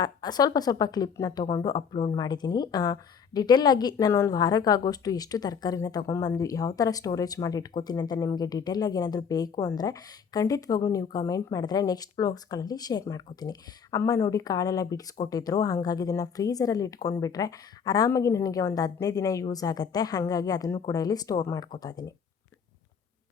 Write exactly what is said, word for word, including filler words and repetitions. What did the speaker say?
ಸ್ವಲ್ಪ ಸ್ವಲ್ಪ ಕ್ಲಿಪ್ನ ತೊಗೊಂಡು ಅಪ್ಲೋಡ್ ಮಾಡಿದ್ದೀನಿ. ಡಿಟೇಲಾಗಿ ನಾನು ಒಂದು ವಾರಕ್ಕಾಗೋಷ್ಟು ಎಷ್ಟು ತರಕಾರಿನ ತೊಗೊಂಬಂದು ಯಾವ ಥರ ಸ್ಟೋರೇಜ್ ಮಾಡಿ ಇಟ್ಕೋತೀನಿ ಅಂತ ನಿಮಗೆ ಡಿಟೇಲಾಗಿ ಏನಾದರೂ ಬೇಕು ಅಂದರೆ ಖಂಡಿತವಾಗ್ಲೂ ನೀವು ಕಮೆಂಟ್ ಮಾಡಿದ್ರೆ ನೆಕ್ಸ್ಟ್ ಬ್ಲಾಗ್ಸ್ಗಳಲ್ಲಿ ಶೇರ್ ಮಾಡ್ಕೋತೀನಿ. ಅಮ್ಮ ನೋಡಿ ಕಾಳೆಲ್ಲ ಬಿಡಿಸ್ಕೊಟ್ಟಿದ್ರು, ಹಾಗಾಗಿ ಇದನ್ನು ಫ್ರೀಝರಲ್ಲಿ ಇಟ್ಕೊಂಡ್ಬಿಟ್ರೆ ಆರಾಮಾಗಿ ನನಗೆ ಒಂದು ಹದಿನೈದು ದಿನ ಯೂಸ್ ಆಗುತ್ತೆ. ಹಾಗಾಗಿ ಅದನ್ನು ಕೂಡ ಇಲ್ಲಿ ಸ್ಟೋರ್ ಮಾಡ್ಕೋತಾ ಇದ್ದೀನಿ.